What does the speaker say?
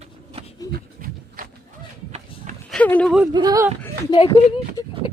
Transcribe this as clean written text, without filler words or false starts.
Hello বন্ধুরা, দেখুন।